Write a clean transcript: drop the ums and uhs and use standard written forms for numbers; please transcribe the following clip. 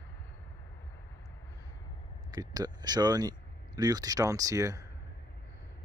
Gibt eine schöne Leuchtdistanz hier.